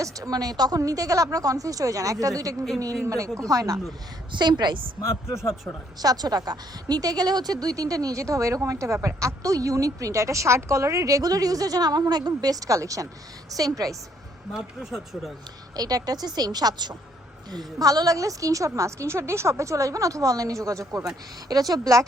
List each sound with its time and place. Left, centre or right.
0.0 s a woman's voice: right
4.3 s a woman's voice: right
6.0 s a woman's voice: right
14.5 s speech: centre
15.7 s a woman's voice: right